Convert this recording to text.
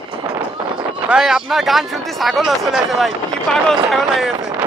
ভাই আপনার গান শুনতে ছাগলও চলে আসে ভাই, কি পাগল ছাগল হয়ে গেছে।